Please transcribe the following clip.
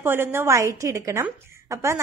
പോലെ ഒന്ന് വഴറ്റിയെടുക്കണം. അപ്പം.